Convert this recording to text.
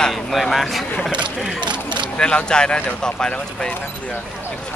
เมื่อยมาก ได้เล้าใจนะ เดี๋ยวต่อไปเราก็จะไปนั่งเรือกินข้าว